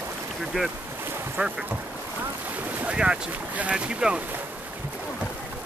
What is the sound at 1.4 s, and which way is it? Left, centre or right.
Speech, right.